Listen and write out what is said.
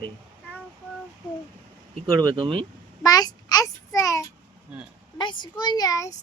কি করবে তুমি? বাস আসছে। হ্যাঁ। বাসগুলো।